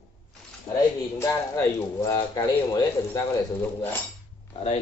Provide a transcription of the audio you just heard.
Ở đây thì chúng ta đã đầy đủ cà lê một hết để chúng ta có thể sử dụng rồi. Ở đây.